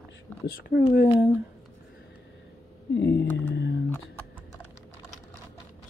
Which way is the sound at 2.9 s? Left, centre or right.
Left.